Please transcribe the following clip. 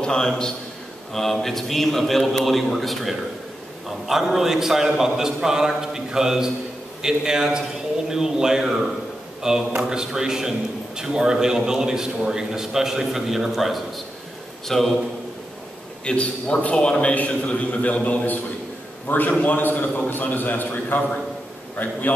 Times. It's Veeam Availability Orchestrator. I'm really excited about this product because it adds a whole new layer of orchestration to our availability story, and especially for the enterprises. So it's workflow automation for the Veeam Availability Suite. Version 1 is going to focus on disaster recovery, right? We